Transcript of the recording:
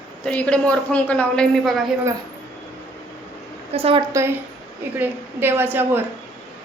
तर इकडे मोरफंक लावलाय मी, बघा, हे बघा कसा वाटतोय इकडे देवाच्या वर.